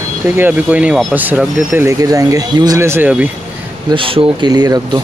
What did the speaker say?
ठीक है, अभी कोई नहीं, वापस रख देते, लेके जाएंगे, यूजलेस है अभी, जस्ट शो के लिए रख दो।